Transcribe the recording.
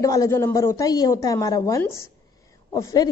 वाला जो नंबर होता है ये होता है हमारा वंस, और फिर।